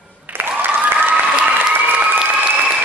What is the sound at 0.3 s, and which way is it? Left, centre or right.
Applause, right.